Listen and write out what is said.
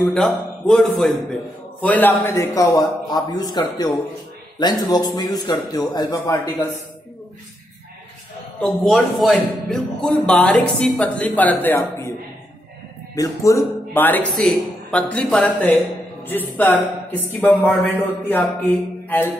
बेटा gold foil पे। Foil आपने देखा हुआ, आप यूज करते हो, लंच बॉक्स में यूज करते हो अल्फा पार्टिकल्स। तो गोल्ड फॉइल बिल्कुल बारीक सी पतली परत है आपकी, बिल्कुल बारीक सी पतली परत है जिस पर किसकी बम्बार्डमेंट होती है आपकी?